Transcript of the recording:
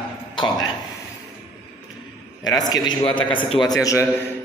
Kone. Raz kiedyś była taka sytuacja, że